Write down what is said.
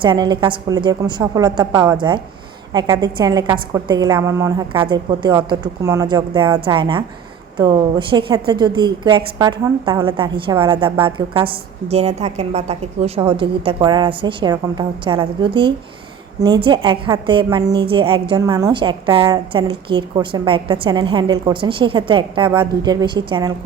চ্যানেলে কাজ করলে যেরকম সফলতা পাওয়া যায়, একাধিক চ্যানেলে কাজ করতে গেলে আমার মনে হয় কাজের প্রতি অতটুকু মনোযোগ দেওয়া যায় না। তো সেক্ষেত্রে যদি কেউ এক্সপার্ট হন তাহলে তার হিসাব আলাদা, বা কেউ কাজ জেনে থাকেন বা তাকে কেউ সহযোগিতা করার আছে সেরকমটা হচ্ছে আলাদা। যদি নিজে এক হাতে মানে নিজে একজন মানুষ একটা চ্যানেল ক্রিয়েট করছেন বা একটা চ্যানেল হ্যান্ডেল করছেন, সেক্ষেত্রে একটা বা দুইটার বেশি চ্যানেল।